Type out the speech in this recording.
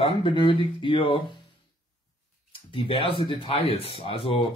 Dann benötigt ihr diverse Details, also